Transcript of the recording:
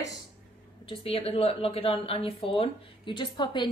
Just be able to log it on your phone. You just pop in.